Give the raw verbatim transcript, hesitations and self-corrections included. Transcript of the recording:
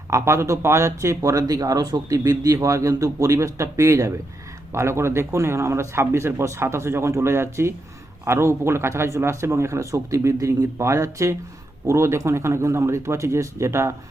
আপাতত পাওয়া যাচ্ছে। পরের দিকে আরও শক্তি বৃদ্ধি হওয়ার কিন্তু পরিবেশটা পেয়ে যাবে। ভালো করে দেখুন, এখানে আমরা ছাব্বিশের পর সাতাশে যখন চলে যাচ্ছি, আরও উপকূলের কাছাকাছি চলে আসছে এবং এখানে শক্তি বৃদ্ধির ইঙ্গিত পাওয়া যাচ্ছে। পুরো দেখুন, এখানে কিন্তু আমরা দেখতে পাচ্ছি যে যেটা।